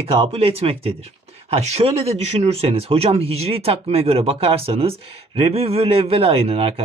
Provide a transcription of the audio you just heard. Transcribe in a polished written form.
Tekabül etmektedir. Ha şöyle de düşünürseniz hocam, hicri takvime göre bakarsanız Rebiülevvel ayının arkadaşlar.